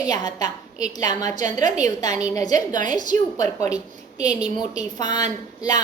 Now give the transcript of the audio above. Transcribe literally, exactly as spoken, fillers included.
રહ્યા હતા. એટલામાં ચંદ્ર દેવતાની નજર ગણેશજી ઉપર પડી. તેની મોટી ફાંદ,